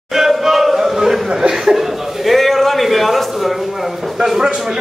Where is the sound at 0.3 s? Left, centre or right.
Centre.